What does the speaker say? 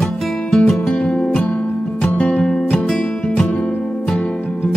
(no speech)